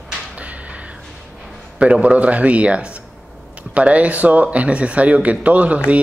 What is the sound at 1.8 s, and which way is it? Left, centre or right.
Speech, centre.